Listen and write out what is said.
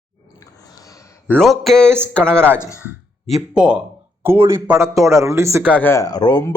லோகேஷ் கனகராஜ் இப்போ கூலி படத்தோட ரிலீஸுக்காக ரொம்ப